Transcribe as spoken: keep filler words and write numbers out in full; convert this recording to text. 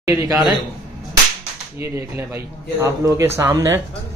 ये दिखा रहे हैं, ये देख लें भाई आप लोगों के सामने।